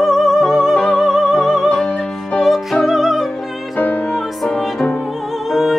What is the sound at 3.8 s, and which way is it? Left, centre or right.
Music, left.